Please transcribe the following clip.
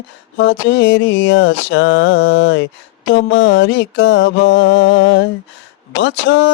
হজেরই আশায় তোমারই কাবায়। বছর।